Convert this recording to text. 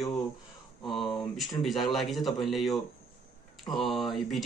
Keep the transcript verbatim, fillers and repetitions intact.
यो student भिजाको लागि चाहिँ तपाईँले यो।